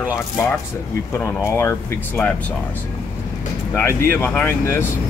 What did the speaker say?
Interlock box that we put on all our big slab saws. The idea behind this